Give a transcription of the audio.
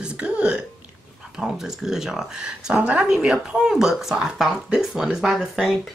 Is good. My poems is good, y'all. So I was like, I need me a poem book. So I found this one. It's by the same